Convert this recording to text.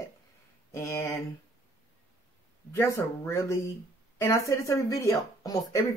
And just a really, and I say this every video, almost every